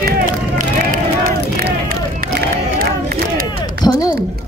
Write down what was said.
저는